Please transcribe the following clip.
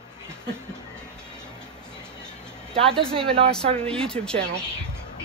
Dad doesn't even know I started a YouTube channel.